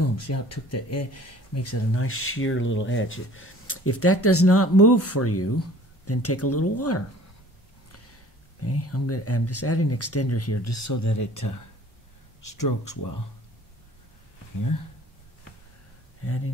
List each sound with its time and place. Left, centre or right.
0.0 s speech: left
8.6 s speech: left
16.2 s speech: left